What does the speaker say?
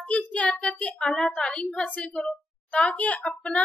इख्तियार करके आला तालीम हासिल करो ताकि अपना।